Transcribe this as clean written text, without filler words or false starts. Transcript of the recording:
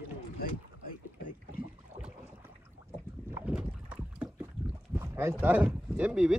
Ay, ay, ay. Ahí está, bien vivito.